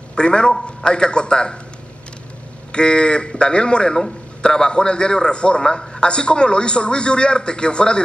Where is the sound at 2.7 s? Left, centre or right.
Left.